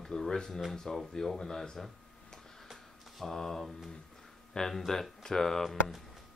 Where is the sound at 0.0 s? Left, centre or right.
Centre.